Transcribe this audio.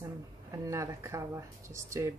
Another color just to